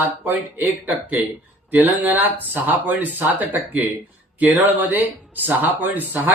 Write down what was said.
7.1%, तेलंगणात 6.7%, केरळमध्ये 6.6.